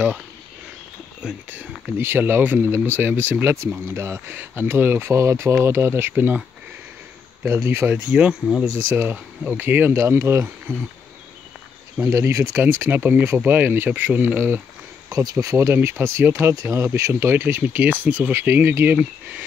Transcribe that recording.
Ja, und wenn ich hier laufe, dann muss er ja ein bisschen Platz machen. Der andere Fahrradfahrer da, der Spinner, der lief halt hier, ja, das ist ja okay. Und der andere, ich meine, der lief jetzt ganz knapp an mir vorbei. Und ich habe schon kurz bevor der mich passiert hat, ja, habe ich schon deutlich mit Gesten zu verstehen gegeben,